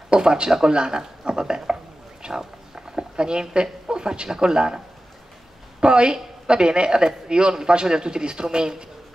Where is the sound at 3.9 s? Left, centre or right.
Right.